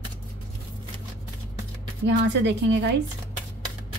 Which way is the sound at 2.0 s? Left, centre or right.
Right.